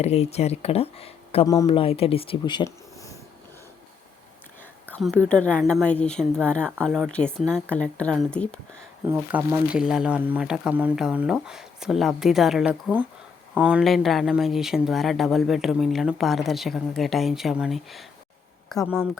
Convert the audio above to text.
ఇచ్చారు ఇక్కడ. ఖమ్మంలో అయితే distribution computer randomisation ద్వారా అలాట్ చేసిన కలెక్టర్ అనుదీప్, ఖమ్మం జిల్లాలో అన్నమాట, ఖమ్మం టౌన్లో. సో లబ్ధిదారులకు ఆన్లైన్ ర్యాండమైజేషన్ ద్వారా డబల్ బెడ్రూమ్ ఇండ్లను పారదర్శకంగా కేటాయించామని ఖమ్మం.